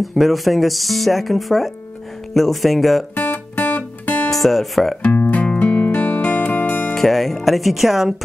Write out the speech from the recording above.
Middle finger, second fret, little finger, third fret. Okay, and if you can,